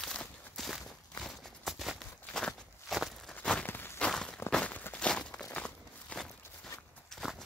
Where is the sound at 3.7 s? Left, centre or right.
Left.